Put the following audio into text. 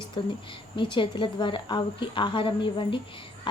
ఇస్తుంది. మీ చేతుల ద్వారా ఆవుకి ఆహారం ఇవ్వండి.